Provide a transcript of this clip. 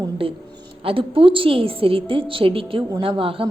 உண்டு. அது பூச்சியை செரித்து செடிக்கு உணவாக.